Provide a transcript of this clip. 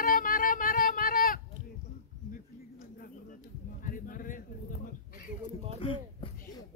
मारो मारो मारो। अरे मार रे।